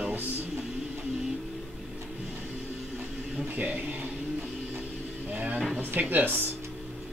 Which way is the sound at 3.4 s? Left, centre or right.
Right.